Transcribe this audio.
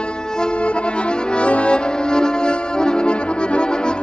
(no speech)